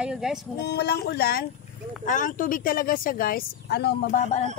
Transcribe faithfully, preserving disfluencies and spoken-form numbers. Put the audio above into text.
Tayo guys, kung walang ulan, ang, ang tubig talaga siya guys, ano, mababa lang.